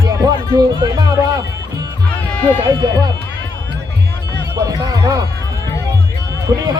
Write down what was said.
เสียพรอยู่ไปมาบ่ อยู่ใส่เสียพร บ่ได้มาเนาะ คุณนี่